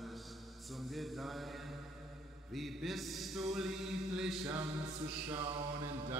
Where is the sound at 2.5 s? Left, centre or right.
Centre.